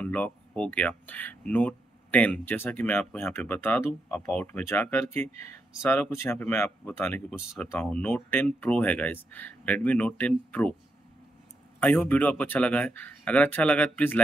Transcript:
Unlock हो गया। Note 10, जैसा कि मैं आपको यहाँ पे बता दूं, अबाउट में जा करके सारा कुछ यहाँ पे मैं आपको बताने की कोशिश करता हूँ। नोट 10 प्रो है guys, Redmi Note 10 Pro। I hope video आपको अच्छा लगा है। अगर अच्छा लगा है तो प्लीज़।